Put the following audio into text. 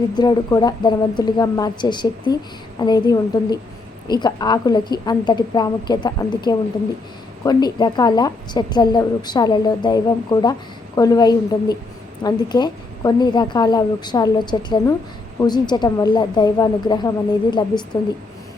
దరిద్రుడు కూడా ధనవంతులుగా మార్చే శక్తి అనేది ఉంటుంది. ఇక ఆకులకి అంతటి ప్రాముఖ్యత అందుకే ఉంటుంది. కొన్ని రకాల చెట్లలో, వృక్షాలలో దైవం కూడా కొలువై ఉంటుంది. అందుకే కొన్ని రకాల వృక్షాల్లో చెట్లను పూజించటం వల్ల దైవానుగ్రహం అనేది లభిస్తుంది.